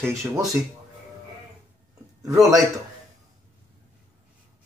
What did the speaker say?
We'll see. Real light though.